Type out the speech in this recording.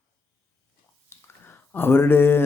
അവരുടെ